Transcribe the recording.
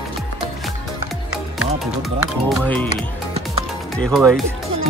ओ भाई देखो भाई।